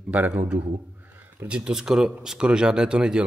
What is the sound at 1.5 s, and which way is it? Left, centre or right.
Speech, centre.